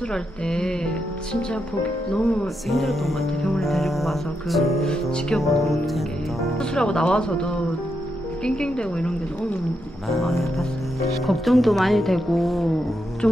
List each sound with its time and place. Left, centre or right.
0.1 s speech: centre
2.4 s speech: centre
6.6 s speech: centre
10.0 s speech: centre
13.2 s speech: centre